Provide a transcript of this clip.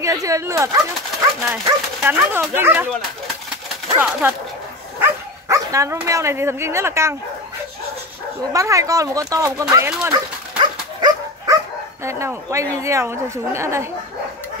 Kia chưa đến lượt chứ. Này, cắn rồi kinh ra. Sợ thật. Đàn Romeo này thì thần kinh rất là căng. Chú bắt hai con, một con to một con bé luôn. Đây, nào quay video cho chú nữa đây.